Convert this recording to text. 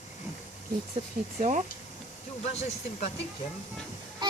Kicu, kicu. Ty uważaj z tym patykiem.